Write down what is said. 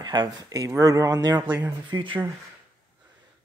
Have a rotor on there later in the future.